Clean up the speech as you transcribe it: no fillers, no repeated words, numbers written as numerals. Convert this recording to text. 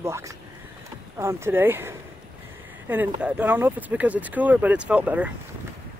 Blocks today. And I don't know if it's because it's cooler, but it's felt better.